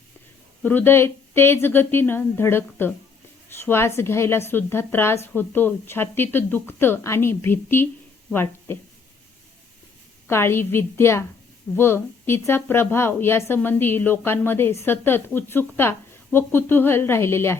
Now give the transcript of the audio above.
हृदय तेज गतीनं धडकतं, श्वास घ्यायला सुद्धा त्रास होतो, छातीत दुखतं आणि भीती वाटते. काळी विद्या व तिचा प्रभाव यासंबंधी लोकांमध्ये सतत उत्सुकता व कुतूहल राहिलेले आहे.